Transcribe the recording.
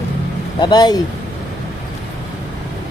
Bye-bye.